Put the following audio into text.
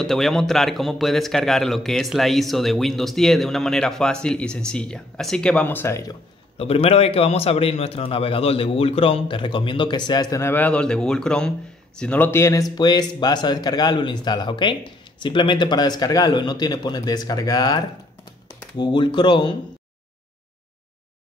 Te voy a mostrar cómo puedes descargar lo que es la ISO de Windows 10 de una manera fácil y sencilla. Así que vamos a ello. Lo primero es que vamos a abrir nuestro navegador de Google Chrome. Te recomiendo que sea este navegador de Google Chrome. Si no lo tienes, pues vas a descargarlo y lo instalas, ¿ok? Simplemente para descargarlo, no tiene, pones descargar Google Chrome.